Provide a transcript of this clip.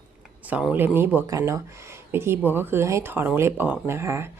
สองวงเล็บนี้บวกกันเนาะวิธีบวกก็คือให้ถอดวงเล็บออกนะคะ